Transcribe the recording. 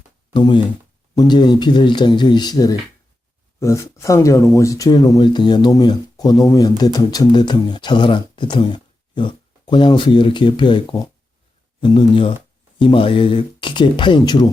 노무현, 문재인이 비서실장이 저기 시절에 그 상징으로 주인으로 모셨던 노무현, 고 노무현 대통령, 전 대통령, 자살한 대통령, 권양숙이 이렇게 옆에가 있고, 눈, 이마, 깊게 파인 주름.